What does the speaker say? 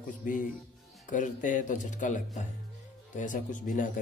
कुछ भी करते हैं तो झटका लगता है, तो ऐसा कुछ भी ना करें।